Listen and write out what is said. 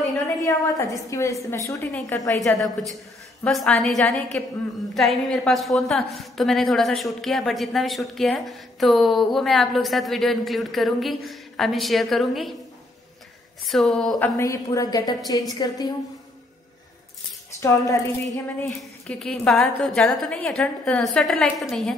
इन्होंने लिया हुआ था, जिसकी वजह से मैं शूट ही नहीं कर पाई ज़्यादा कुछ। बस आने जाने के टाइम ही मेरे पास फ़ोन था तो मैंने थोड़ा सा शूट किया, बट जितना भी शूट किया है तो वो मैं आप लोग के साथ वीडियो इंक्लूड करूंगी, I mean share करूंगी। अब मैं ये पूरा गेटअप चेंज करती हूँ। स्टॉल डाली हुई है मैंने क्योंकि बाहर तो ज़्यादा तो नहीं है ठंड, स्वेटर लाइक तो नहीं है।